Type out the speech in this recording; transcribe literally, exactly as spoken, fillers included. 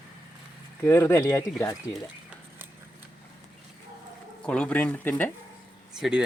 കേറുതലയായിട്ട് graft ചെയ്ത കൊളുബ്രിനത്തിന്റെ ചെടി.